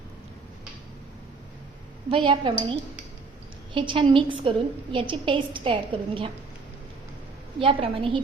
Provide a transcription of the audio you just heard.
व याप्रमाणे हे छान मिक्स करून याची पेस्ट तयार करून घ्या. याप्रमाणे ही.